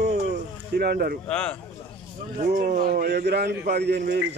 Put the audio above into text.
Cylinder ఎకరానికి 15,000.